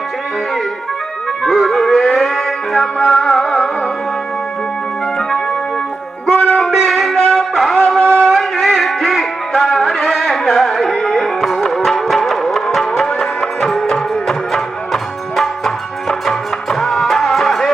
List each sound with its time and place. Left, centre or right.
1.5 s music: centre
6.2 s music: centre